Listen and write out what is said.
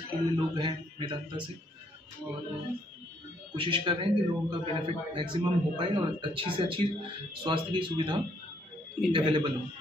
के लिए लोग हैं मेदांता से और कोशिश कर रहे हैं कि लोगों का बेनिफिट मैक्सिमम हो पाए और अच्छी से अच्छी स्वास्थ्य की सुविधा अवेलेबल हो।